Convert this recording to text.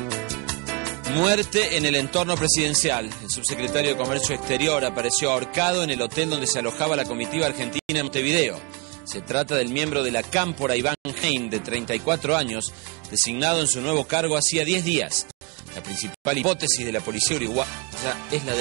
Muerte en el entorno presidencial. El subsecretario de Comercio Exterior apareció ahorcado en el hotel donde se alojaba la comitiva argentina en Montevideo. Se trata del miembro de la Cámpora, Iván Hein, de 34 años, designado en su nuevo cargo hacía 10 días. La principal hipótesis de la policía uruguaya es la de